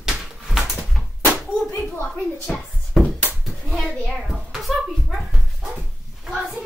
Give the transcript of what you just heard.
Ooh, big block right in the chest. And the arrow. What's up, you, bro? What? Well, I was